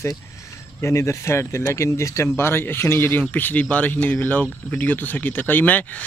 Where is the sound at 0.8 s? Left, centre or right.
Left.